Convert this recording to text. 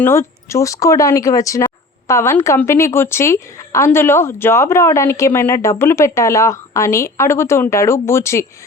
చూసుకోవడానికి వచ్చిన పవన్ కంపెనీ గూర్చి అందులో జాబ్ రావడానికి ఏమైనా డబ్బులు పెట్టాలా అని అడుగుతూ ఉంటాడు బూచి.